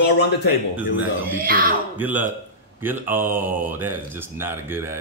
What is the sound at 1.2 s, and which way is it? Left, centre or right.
Speech, right.